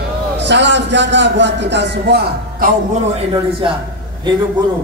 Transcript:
Salam sejahtera buat kita semua, kaum buruh Indonesia. Hidup buruh.